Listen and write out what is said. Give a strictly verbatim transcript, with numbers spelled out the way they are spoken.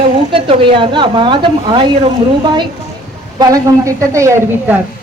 ஊக்கத்தொகையாக மாதம் ஆயிரம் ரூபாய் வழங்கும் திட்டத்தை அறிவித்தார்.